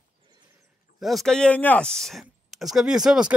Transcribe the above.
Det ska gängas. Jag ska visa hur man ska.